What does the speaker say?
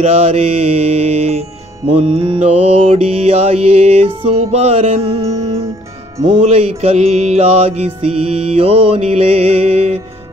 முன்னோடியாயே சுபரன் மூலை கல்லாகி சீயோனிலே.